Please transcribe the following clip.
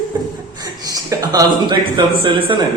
Ağzındaki tadı söylesene.